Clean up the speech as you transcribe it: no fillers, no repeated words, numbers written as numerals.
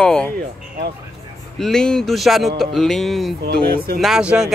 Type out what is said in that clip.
Lindo já no... Lindo. Na